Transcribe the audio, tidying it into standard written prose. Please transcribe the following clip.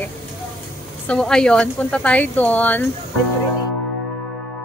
So, ayun, punta tayo doon.